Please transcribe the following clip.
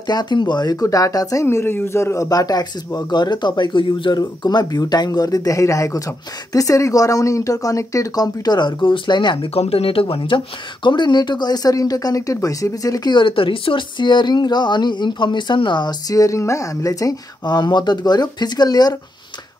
त्यहाँदेखि भएको डाटा चाहिँ मेरो युजरबाट एक्सेस गरेर तपाईँको युजरकोमा भ्यू टाइम गर्दै देखाइरहेको छ। त्यसरी गराउने इन्टरकनेक्टेड कम्प्युटरहरूको उसलाई नै हामीले कम्प्युटर नेटवर्क भनिन्छ। कम्प्युटर नेटवर्क यसरी इन्टरकनेक्टेड भइसकेपछि यसले के गर्यो त? रिसोर्स सेयरिङ र अनि इन्फर्मेसन सेयरिङमा हामीलाई चाहिँ मद्दत गर्यो। Physical layer.